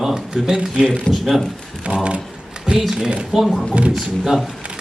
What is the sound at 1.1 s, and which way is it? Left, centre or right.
Speech, left.